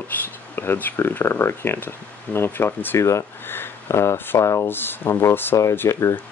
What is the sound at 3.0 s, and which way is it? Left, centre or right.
Speech, left.